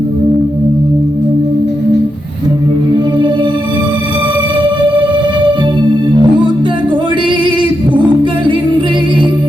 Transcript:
பூத்த கொடி பூக்களின்றி.